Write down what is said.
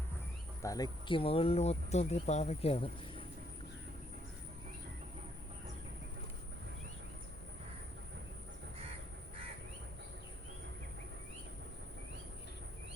തലയ്ക്ക് മുകളിൽ മൊത്തം പാവയ്ക്കാണ്.